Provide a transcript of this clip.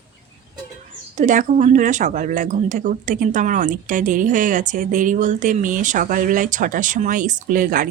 তো দেখো বন্ধুরা, সকালবেলায় ঘুম থেকে উঠতে কিন্তু আমার অনেকটাই দেরি হয়ে গেছে। দেরি বলতে মেয়ে সকালবেলায় 6টার সময় স্কুলের গাড়ি।